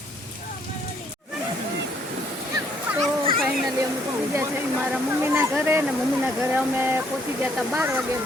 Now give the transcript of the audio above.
તો ફાઇનલી અમે પહોંચી ગયા છે મારા મમ્મીના ઘરે ને મમ્મીના ઘરે અમે પહોંચી ગયા હતા 12 વાગે.